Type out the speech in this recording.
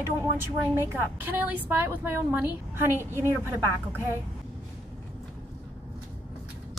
I don't want you wearing makeup. Can I at least buy it with my own money? Honey, you need to put it back, okay?